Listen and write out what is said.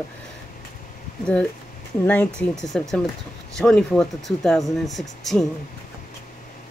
the 19th to September 24th of 2016.